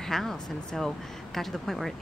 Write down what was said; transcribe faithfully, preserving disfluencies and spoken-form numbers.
House. And so got to the point where